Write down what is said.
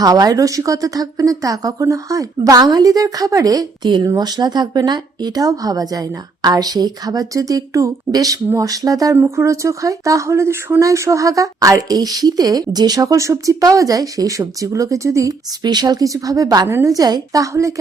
খাওয়ায় রসিকতা থাকবে না তা কখনো হয়? বাঙালিদের খাবারে তেল মশলা থাকবে না এটাও ভাবা যায় না। আর সেই খাবার যদি একটু বেশ মশলাদার মুখরোচক হয় তাহলে তো সোনায় সোহাগা। আর এই শীতে যে সকল সবজি পাওয়া যায় সেই সবজিগুলোকে যদি স্পেশাল কিছু ভাবে বানানো যায় তাহলে।